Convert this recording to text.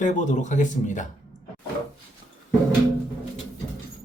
빼보도록 하겠습니다.